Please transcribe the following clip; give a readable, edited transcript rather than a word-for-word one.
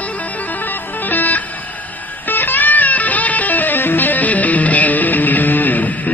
(no speech)